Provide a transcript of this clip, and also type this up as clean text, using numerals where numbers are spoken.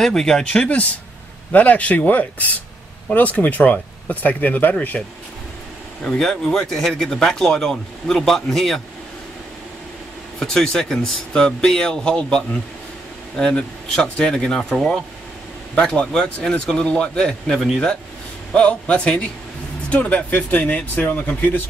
There we go, tubers. That actually works. What else can we try? Let's take it down to the battery shed. There we go. We worked out how to get the backlight on. Little button here for 2 seconds. The BL hold button. And it shuts down again after a while. Backlight works, and it's got a little light there. Never knew that. Well, that's handy. It's doing about 15 amps there on the computer screen.